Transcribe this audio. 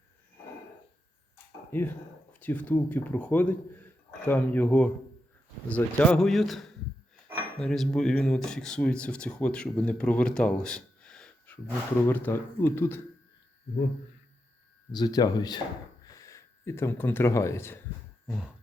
І в ті втулки проходить, там його затягують на різьбу, і він от фіксується в цих от, щоб не проверталося. Щоб не провертав. І отут його затягують. І там контрагають. О.